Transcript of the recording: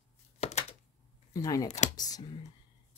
Nine of Cups.